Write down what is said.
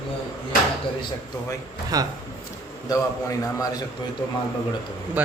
એ ના કરી શકતો હોય, દવા પાણી ના મારી શકતો હોય તો માલ બગડતો હોય.